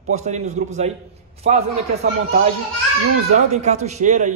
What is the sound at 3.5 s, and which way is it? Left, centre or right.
Speech, centre.